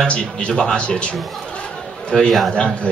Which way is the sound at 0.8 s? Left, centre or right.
Left.